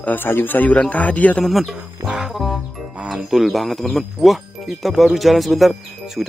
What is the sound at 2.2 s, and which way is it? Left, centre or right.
Music, centre.